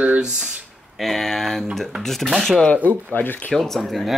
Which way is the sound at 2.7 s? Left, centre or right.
Left.